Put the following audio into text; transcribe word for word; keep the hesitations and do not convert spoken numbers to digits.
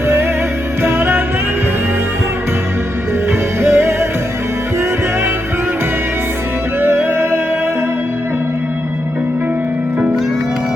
바람날로 내 그댈 품 있음에.